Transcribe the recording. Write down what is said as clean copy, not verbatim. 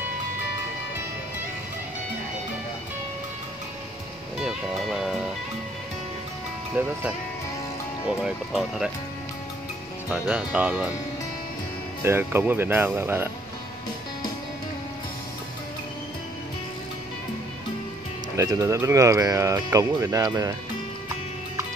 Rất nhiều cá mà nước rất sạch. Ủa, con này có to thật đấy. Sỏi rất là to luôn. Đây là cống ở Việt Nam các bạn ạ. Đây chúng ta rất bất ngờ về cống ở Việt Nam này.